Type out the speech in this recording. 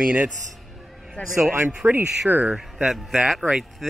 So I'm pretty sure that that right